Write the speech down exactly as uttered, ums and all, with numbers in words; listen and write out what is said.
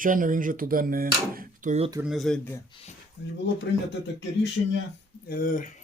Звичайно, він же туди не, в той отвір не зайде. Значить, було прийнято таке рішення. Е,